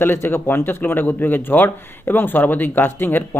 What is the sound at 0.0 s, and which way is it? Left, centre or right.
Speech, left.